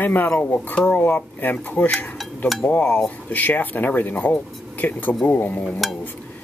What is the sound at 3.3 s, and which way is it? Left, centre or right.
Speech, left.